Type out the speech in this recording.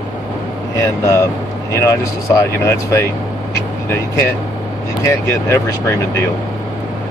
And you know, I just decided, you know, it's fate. You know, you can't get every screaming deal.